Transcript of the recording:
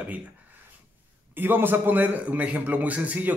vida. Y vamos a poner un ejemplo muy sencillo.